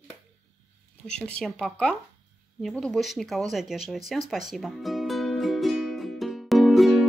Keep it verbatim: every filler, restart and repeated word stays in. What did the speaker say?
В общем, всем пока. Не буду больше никого задерживать. Всем спасибо.